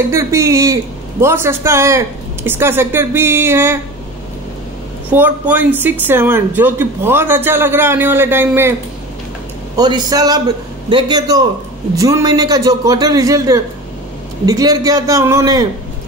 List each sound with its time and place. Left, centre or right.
0.1 s speech: centre
5.1 s speech: centre
9.8 s speech: centre